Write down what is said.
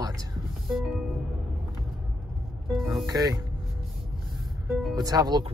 Okay, let's have a look